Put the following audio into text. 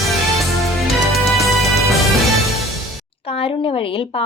കാരുണ്യവഴിയിൽ.